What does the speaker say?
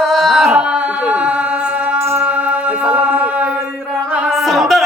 సుందర.